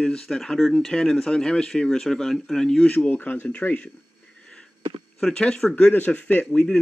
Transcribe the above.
That 110 in the southern hemisphere is sort of an unusual concentration. So to test for goodness of fit, we did